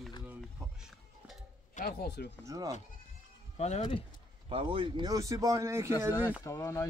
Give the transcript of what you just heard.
چند خسرو؟ جونم. خانه ولی؟ بابای نیوسی با اینه که.